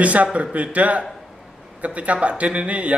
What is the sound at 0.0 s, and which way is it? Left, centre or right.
A man's voice, right.